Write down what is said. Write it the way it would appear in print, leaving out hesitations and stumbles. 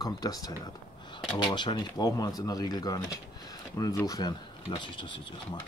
Kommt das Teil ab. Aber wahrscheinlich braucht man es in der Regel gar nicht. Und insofern lasse ich das jetzt erstmal.